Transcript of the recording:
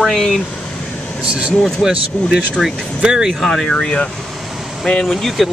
Rain. This is Northwest School District, very hot area. Man, when you can